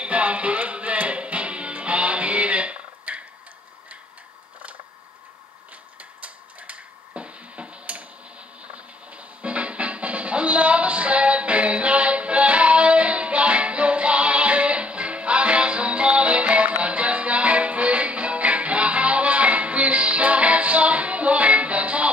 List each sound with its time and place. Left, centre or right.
0.0 s music: right
5.9 s a sound: right
8.6 s music: right